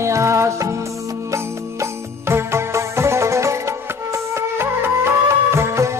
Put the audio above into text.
आसू।